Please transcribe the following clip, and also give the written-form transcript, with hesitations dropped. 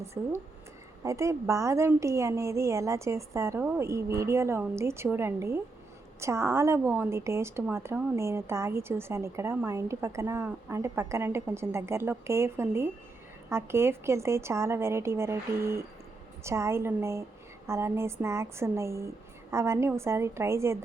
తెలుసు. అయితే బాదం టీ అనేది ఎలా చేస్తారో ఈ వీడియోలో ఉంది, చూడండి. చాలా బాగుంది టేస్ట్ మాత్రం. నేను తాగి చూశాను. ఇక్కడ మా ఇంటి పక్కన, అంటే పక్కన అంటే కొంచెం దగ్గరలో కేఫ్ ఉంది. ఆ కేఫ్కి వెళ్తే చాలా వెరైటీ వెరైటీ ఛాయ్లు ఉన్నాయి, అలానే స్నాక్స్ ఉన్నాయి. అవన్నీ ఒకసారి ట్రై చేద్దాం.